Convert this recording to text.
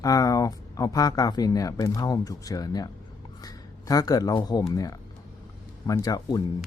เอาผ้ากาฟินเนี่ยเป็นผ้าห่มฉุกเฉินเนี่ย ถ้าเกิดเราห่มเนี่ย มันจะอุ่น